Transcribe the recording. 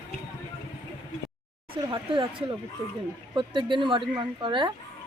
হাঁটতে যাচ্ছিলো প্রত্যেক দিনই মর্নিং ওয়াক করে।